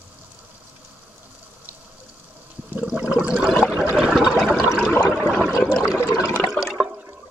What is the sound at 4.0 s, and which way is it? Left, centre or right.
Water, centre.